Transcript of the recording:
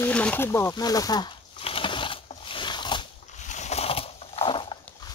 เหมือนที่บอกนั่นแหละค่ะ